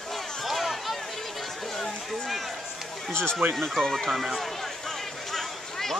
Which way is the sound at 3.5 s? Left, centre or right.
Centre.